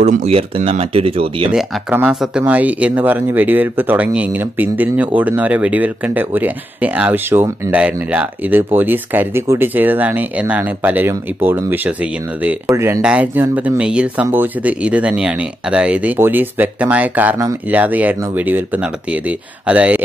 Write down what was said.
ഉയർത്തുന്ന മറ്റൊരു ചോദ്യം. ഇത് അക്രമാസക്തമായി എന്ന് പറഞ്ഞ് വെടിവെൽപ്പ് തുടങ്ങിയെങ്കിലും പിന്തിരിഞ്ഞ് ഓടുന്നവരെ വെടിവെൽക്കേണ്ട ഒരു ആവശ്യവും ഉണ്ടായിരുന്നില്ല. ഇത് പോലീസ് കരുതിക്കൂട്ടി ചെയ്തതാണ് എന്നാണ് പലരും ഇപ്പോഴും വിശ്വസിക്കുന്നത്. ഇപ്പോൾ 2009 മെയ്യിൽ സംഭവിച്ചത് ഇത് തന്നെയാണ്. അതായത് പോലീസ് വ്യക്തമായ കാരണം ഇല്ലാതെയായിരുന്നു വെടിവെൽപ്പ് നടത്തിയത്. അതായത്.